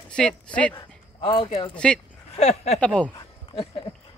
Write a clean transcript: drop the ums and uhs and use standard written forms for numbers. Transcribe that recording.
Sit, sit. Okay. Sit. Tapo.